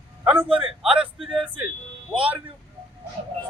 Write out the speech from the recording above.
కనుగొని అరెస్టు చేసి వారిని.